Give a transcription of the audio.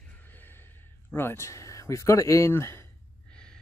Right, we've got it in.